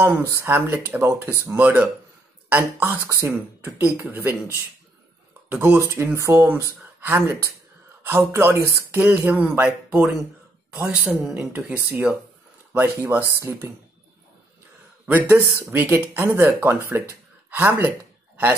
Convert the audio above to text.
Informs Hamlet about his murder and asks him to take revenge. The ghost informs Hamlet how Claudius killed him by pouring poison into his ear while he was sleeping. With this, we get another conflict. Hamlet has